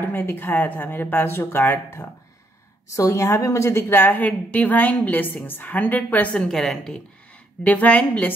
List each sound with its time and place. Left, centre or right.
0.1 s speech: left
2.9 s a woman's voice: left
3.9 s a woman's voice: left
6.3 s a woman's voice: centre
7.6 s a woman's voice: left